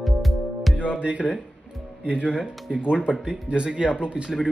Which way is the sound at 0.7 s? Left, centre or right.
Right.